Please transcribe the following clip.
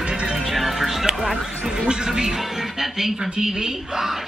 Disney Channel for Star Watch TV. Forces of Evil. That thing from TV?